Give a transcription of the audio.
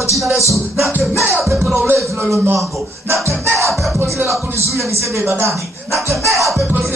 Jina la Yesu, nakemea pepo la ulevi la mume wangu, nakemea pepo lile la kunizuia nisiende ibadani, nakemea pepo lile.